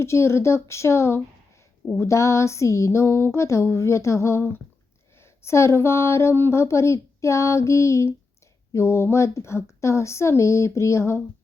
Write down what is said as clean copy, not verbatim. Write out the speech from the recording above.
शुचिर्दक्ष उदासीनो गतव्यथः। सर्वारम्भपरित्यागी यो मद्भक्तः स मे प्रियः।